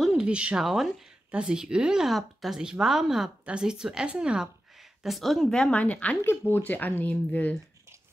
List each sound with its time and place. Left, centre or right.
0.2 s speech: centre
0.7 s speech: centre
5.0 s speech: centre
5.7 s speech: left
6.2 s speech: left